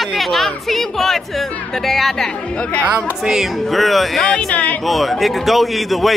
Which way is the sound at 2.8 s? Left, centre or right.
Centre.